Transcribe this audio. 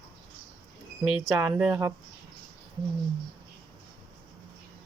มีจานด้วยนะครับ